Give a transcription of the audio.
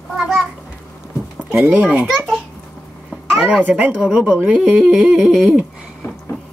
On va voir. Elle l'est, mais. Ah là, c'est bien trop gros pour lui.